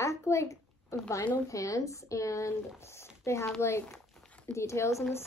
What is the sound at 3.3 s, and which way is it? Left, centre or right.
A child's voice, left.